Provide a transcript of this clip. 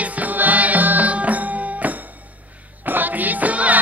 सुहायो। कति।